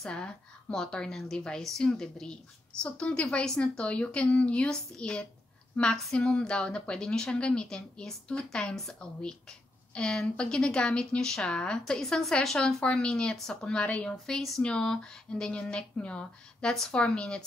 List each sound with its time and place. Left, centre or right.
0.0 s a woman's voice: centre